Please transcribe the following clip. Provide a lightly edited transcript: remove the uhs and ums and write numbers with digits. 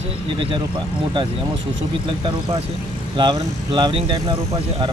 છે, 1000 રોપા મોટા છે. એમાં સુશોભિત લગતા રોપા છે, ફ્લાવરિંગ ટાઈપના રોપા છે.